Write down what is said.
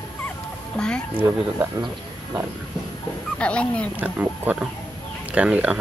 បាទ យកវាទៅដាក់នោះដាក់ ដាក់លេងណា ដាក់មុខគាត់កាន់វាអស់។